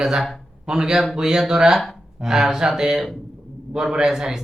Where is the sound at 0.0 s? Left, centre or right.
Centre.